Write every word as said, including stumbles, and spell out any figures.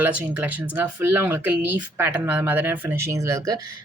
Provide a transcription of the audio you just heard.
Chain கலெக்ஷன்ஸ்ங்க. ஃபுல்லாக உங்களுக்கு leaf pattern அந்த மாதிரியான ஃபினிஷிங்ஸில் இருக்குது.